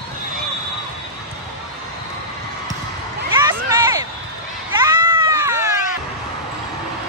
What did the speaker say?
Yes, babe! Yeah!